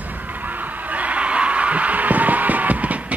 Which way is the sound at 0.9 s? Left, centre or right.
Right.